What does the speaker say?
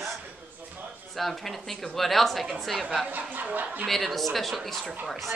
So I'm trying to think of what else I can say about it. You made it a special Easter for us.